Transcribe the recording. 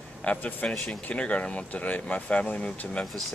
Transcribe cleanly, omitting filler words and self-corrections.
After finishing kindergarten in Monterrey, my family moved to Memphis,